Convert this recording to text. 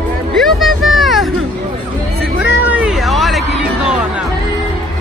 Viu, Fefé? Segura ela aí. Olha que lindona.